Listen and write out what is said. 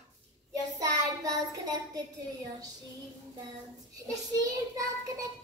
Your side bones connected to your shin bones. Your shin bones connected.